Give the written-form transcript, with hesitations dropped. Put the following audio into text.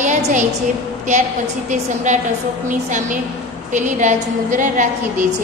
જાય છે. ત્યાર પછી તે સમ્રાટ અશોકની સામે પેલી રાજમુદ્રા રાખી દે છે.